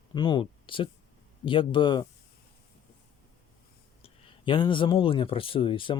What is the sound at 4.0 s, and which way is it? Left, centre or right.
Speech, centre.